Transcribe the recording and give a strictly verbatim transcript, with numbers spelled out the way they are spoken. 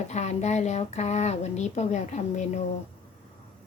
ทานได้แล้วค่ะ วันนี้ป้าแววทำเมนู